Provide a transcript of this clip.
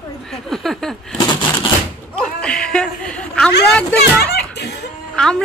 আমরা একদম। আমরা।